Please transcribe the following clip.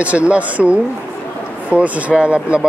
Invece lassù forse sarà la